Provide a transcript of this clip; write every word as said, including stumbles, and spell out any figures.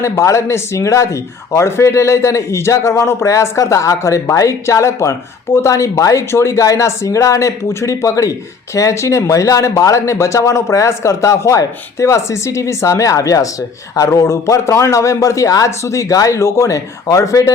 અને બાળકને શિંગડાથી અડફેટે લઈ તેને ઈજા કરવાનો પ્રયાસ કરતા આખરે બાઇક ચાલક પણ પોતાની બાઇક છોડી ગાયના શિંગડા અને પૂંછડી પકડી ખેંચીને મહિલા અને બાળકને બચાવવાનો પ્રયાસ કરતા હોય તેવા સીસીટીવી સામે આવ્યા છે. આ રોડ ઉપર ત્રણ નવેમ્બરથી આજ સુધી ગાય લોકોને અડફેટે.